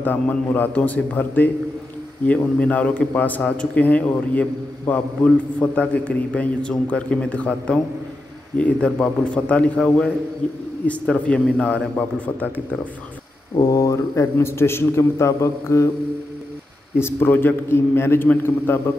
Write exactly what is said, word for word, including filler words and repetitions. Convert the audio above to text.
दामन मुरादों से भर दे। ये उन मीनारों के पास आ चुके हैं और ये बाबुल फ़तह के करीब हैं। ये जूम करके मैं दिखाता हूँ, ये इधर बाबुल फ़तह लिखा हुआ है, ये इस तरफ ये मीनार है बाबुल फ़तह की तरफ। और एडमिनिस्ट्रेशन के मुताबिक, इस प्रोजेक्ट की मैनेजमेंट के मुताबिक।